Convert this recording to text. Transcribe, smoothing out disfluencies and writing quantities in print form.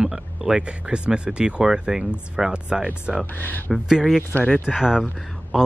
like Christmas decor things for outside. So very excited to have all